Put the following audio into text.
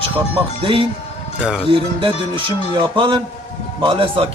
Çıkartmak değil, Evet. yerinde dönüşüm yapalım. Mahalle.